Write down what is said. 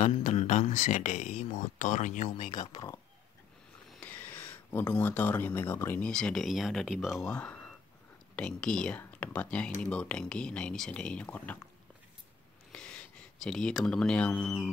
Tentang CDI motor New Megapro. Untuk motor New Mega Pro ini CDI nya ada di bawah tangki ya, tempatnya ini bau tangki. Nah, ini CDI nya kotak. Jadi teman-teman yang